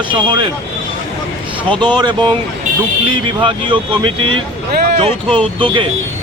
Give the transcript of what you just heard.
শহরের সদর এবং ডুকলি বিভাগীয় কমিটির যৌথ উদ্যোগে।